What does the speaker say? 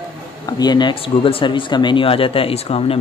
अब ये next Google service का मेन्यू आ जाता है, इसको हमने।